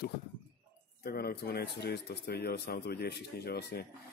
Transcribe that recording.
Tak ono k tomu nevím co říct, to jste viděl, sám to viděli všichni, že vlastně.